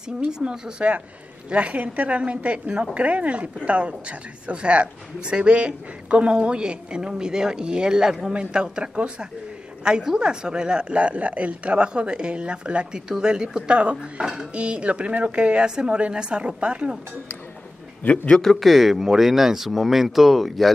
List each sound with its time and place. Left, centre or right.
0.2 s a woman's voice: centre
18.0 s a man's voice: left
18.4 s speech: centre